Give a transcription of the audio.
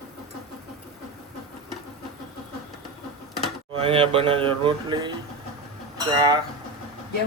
અહીંયા બને છે રોટલી, ચા.